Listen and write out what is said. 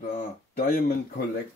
Da, Diamond Collector.